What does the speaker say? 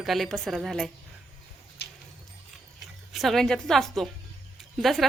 का लय पसारा झालाय. सगळ्यांच्यातच असतो दसरा.